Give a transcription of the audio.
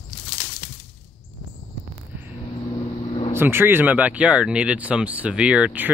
Some trees in my backyard needed some severe